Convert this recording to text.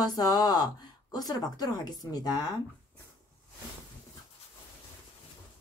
그어서 끝으로 박도록 하겠습니다.